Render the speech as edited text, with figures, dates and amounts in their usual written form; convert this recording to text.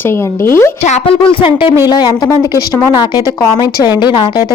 చేయండి. చేపల పులుసు అంటే మీలో ఎంతమందికి ఇష్టమో నాకైతే కామెంట్ చేయండి. నాకైతే